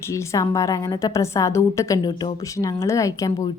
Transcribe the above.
ഇഡ്ഡലി സാമ്പാർ അങ്ങനത്തെ പ്രസാദ ഊട്ടൊക്കെ ഉണ്ട് കേട്ടോ. പക്ഷെ ഞങ്ങൾ കഴിക്കാൻ പോയിട്ട്.